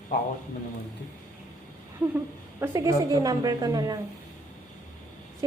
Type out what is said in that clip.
Pakot mo naman ito. O sige, number ko na lang.